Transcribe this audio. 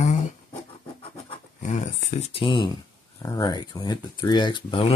And a 15. Alright, can we hit the 3x bonus?